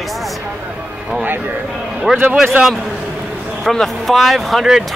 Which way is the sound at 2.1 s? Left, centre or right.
Centre.